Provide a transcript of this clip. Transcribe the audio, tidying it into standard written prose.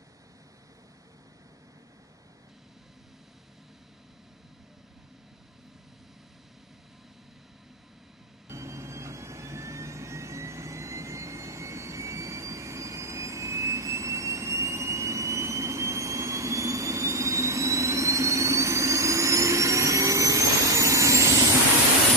(no speech)